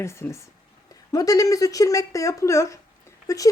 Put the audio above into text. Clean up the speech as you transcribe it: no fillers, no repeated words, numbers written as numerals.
Modelimiz 3 ilmekle yapılıyor. 3